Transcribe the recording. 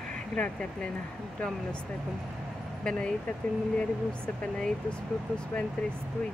Gratia plena, Dominus tecum, benedicta tu in mulieribus, et benedictus fructus ventris tui,